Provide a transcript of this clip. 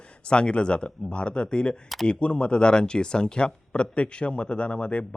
सांगितलं जातं. भारतातील एकूण मतदारांची संख्या प्रत्यक्ष मतदानामध्ये.